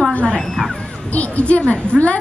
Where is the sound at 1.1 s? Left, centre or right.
Left.